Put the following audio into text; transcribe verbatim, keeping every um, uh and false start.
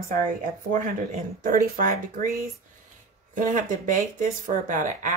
Sorry, at four hundred thirty-five degrees. You're gonna have to bake this for about an hour.